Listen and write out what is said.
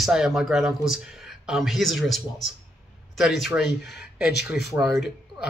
Sayer, my great uncle's, his address was 33 Edgecliff Road,